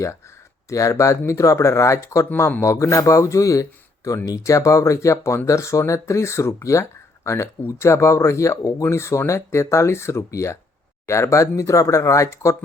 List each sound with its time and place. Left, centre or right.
0.7 s speech: left
7.3 s speech: left